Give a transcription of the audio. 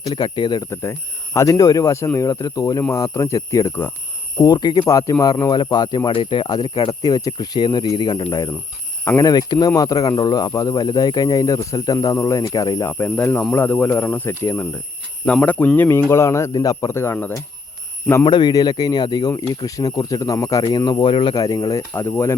Cut ചെയ്തെടുത്തിട്ട് അതിന്റെ ഒരു വശം നീളത്തിൽ തോല് മാത്രം ചെത്തിയെടുക്കുക. കൂർക്കയ്ക്ക് പാത്തി മാറുന്ന പോലെ പാത്തി മാടിയിട്ട് അതിൽ കിടത്തി വെച്ച് കൃഷി ചെയ്യുന്ന രീതി കണ്ടിട്ടുണ്ടായിരുന്നു. അങ്ങനെ വെക്കുന്നത് മാത്രമേ കണ്ടുള്ളൂ. അപ്പോൾ അത് വലുതായി കഴിഞ്ഞാൽ അതിന്റെ റിസൾട്ട് എന്താണെന്നുള്ളത് എനിക്കറിയില്ല. അപ്പോൾ എന്തായാലും നമ്മൾ അതുപോലെ ഒരെണ്ണം സെറ്റ് ചെയ്യുന്നുണ്ട്. നമ്മുടെ കുഞ്ഞ് മീൻകുളമാണ് ഇതിന്റെ അപ്പുറത്ത് കാണുന്നത്. നമ്മുടെ വീഡിയോയിലൊക്കെ ഇനി അധികം ഈ കൃഷിനെ കുറിച്ചിട്ട് നമുക്കറിയുന്ന പോലെയുള്ള കാര്യങ്ങൾ, അതുപോലെ.